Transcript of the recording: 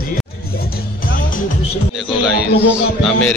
देखो guys, America.